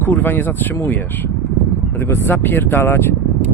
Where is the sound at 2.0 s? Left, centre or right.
Left.